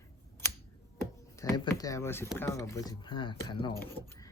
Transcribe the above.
ใช้ประแจเบอร์ 19 กับเบอร์ 15 ขันออก